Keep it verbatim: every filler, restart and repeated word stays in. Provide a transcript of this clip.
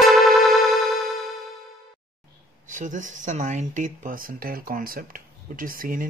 So this is the ninetieth percentile concept which is seen in